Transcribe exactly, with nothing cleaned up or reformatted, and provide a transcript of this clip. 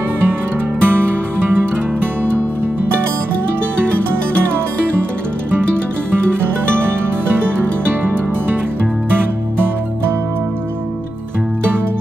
(no speech)